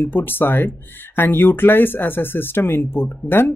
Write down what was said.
Input side and utilize as a system input, then